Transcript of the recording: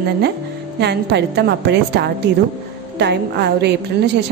തന്നെ ഞാൻ പഠിത്തം അപ്പോഴേ സ്റ്റാർട്ട് ചെയ്തു. ടൈം ഒരു ഏപ്രിലിന് ശേഷം.